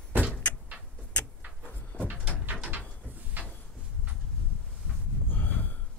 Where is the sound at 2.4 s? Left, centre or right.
Right.